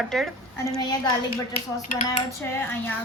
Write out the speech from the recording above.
અને મેં અહીંયા garlic butter sauce બનાવ્યો છે અહીંયા.